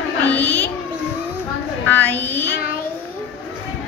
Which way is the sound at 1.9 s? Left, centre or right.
Centre.